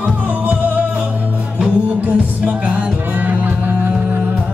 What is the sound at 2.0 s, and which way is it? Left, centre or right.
Music, right.